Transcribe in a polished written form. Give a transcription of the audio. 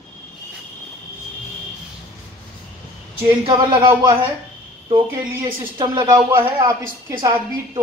Chain cover लगा हुआ है, टो के लिए सिस्टम लगा हुआ है, आप इसके साथ भी टो।